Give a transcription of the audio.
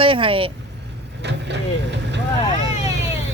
ส่ให้